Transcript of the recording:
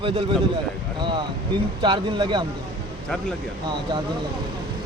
पैदल पैदल आए। हाँ, 3-4 दिन लगे हमको। 4 दिन लग गया? हाँ, 4 दिन लगे।